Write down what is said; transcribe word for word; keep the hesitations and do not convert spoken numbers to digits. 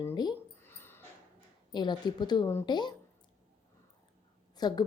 అండి. ఇలా తిప్పుతూ ఉంటే సగ్గు.